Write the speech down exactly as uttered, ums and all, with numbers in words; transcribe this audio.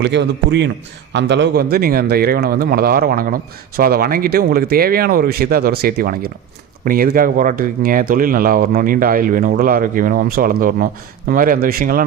உங்களுக்கே வந்து புரியணும். அந்த அளவுக்கு வந்து நீங்கள் அந்த இறைவனை வந்து மனதார வணங்கணும். ஸோ அதை வணங்கிட்டு உங்களுக்கு தேவையான ஒரு விஷயத்தை அதோட சேர்த்து வணங்கிடணும். இப்போ நீங்கள் எதுக்காக போராட்டிருக்கீங்க? தொழில் நல்லா வரணும், நீண்ட ஆயுள் வேணும், உடல் ஆரோக்கியம் வேணும், வம்சம் வளர்ந்து வரணும், இந்த மாதிரி அந்த விஷயங்கள்லாம்.